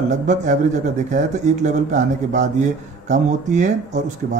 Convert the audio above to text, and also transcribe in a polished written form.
लगभग एवरेज अगर देखा जाए तो एक लेवल पे आने के बाद ये कम होती है और उसके बाद।